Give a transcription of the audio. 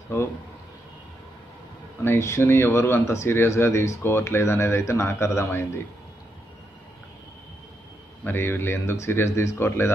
So మన ఇష్యూని ఎవరు అంత సీరియస్గా తీసుకోవట్లేదు అనేది అయితే నాకు అర్థమైంది. మరి వీళ్ళు ఎందుకు సీరియస్ తీసుకోవట్లేదు?